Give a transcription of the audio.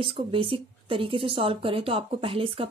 इसको बेसिक तरीके से सॉल्व करें तो आपको पहले इसका